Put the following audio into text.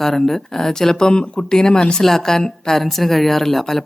ചിലപ്പം കുട്ടീനെ മനസ്സിലാക്കാൻ പാരൻസിന് കഴിയാറില്ല.